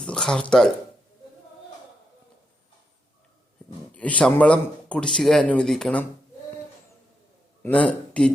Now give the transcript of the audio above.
ഹർത്താൽ. ശമ്പളം കുടിശ്ശിക അനുവദിക്കണം എന്ന്.